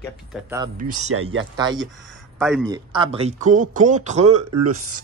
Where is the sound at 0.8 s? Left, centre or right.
Right.